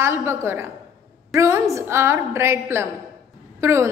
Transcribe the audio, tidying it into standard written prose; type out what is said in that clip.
Albacora. Prunes or dried plum. Prunes.